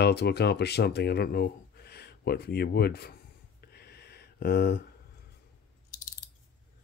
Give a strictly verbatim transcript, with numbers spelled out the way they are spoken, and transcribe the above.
To accomplish something. I don't know what you would. Uh.